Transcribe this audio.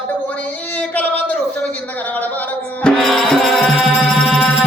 పట్టుకొని కలమంద వృక్షం కింద కనబడ వరకు.